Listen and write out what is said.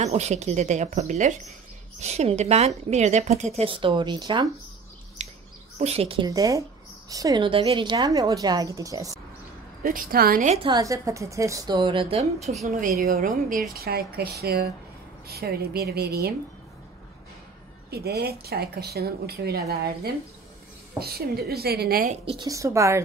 O şekilde de yapabilir. Şimdi ben bir de patates doğrayacağım. Bu şekilde suyunu da vereceğim ve ocağa gideceğiz. 3 tane taze patates doğradım. Tuzunu veriyorum. Bir çay kaşığı şöyle bir vereyim. Bir de çay kaşığının ucuyla verdim. Şimdi üzerine 2 su bardağı.